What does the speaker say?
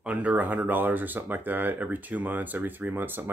under $100 or something like that every 2 months, every 3 months, something.